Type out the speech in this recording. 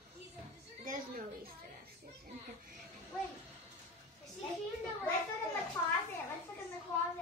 There's no Easter baskets in here. Wait. Let's look in the closet. Let's look in the closet.